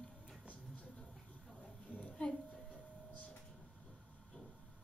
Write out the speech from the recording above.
すみません、一個だけ、はい。ちょっと申し訳ないこと。